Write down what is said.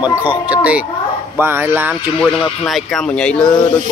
មិនខុសចិត្តទេ។ បាទ ហើយឡានជាមួយនឹងផ្នែកកម្មញ៉ៃលើដូច។